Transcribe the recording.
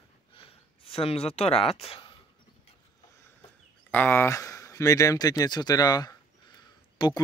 Jsem za to rád. A my jdem teď něco teda. Pokud.